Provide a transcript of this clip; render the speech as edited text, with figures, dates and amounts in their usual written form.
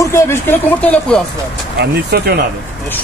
4 kilo, 5 kilo ko'mir tayyorlab qo'yasizlar. A necha soat yonadi?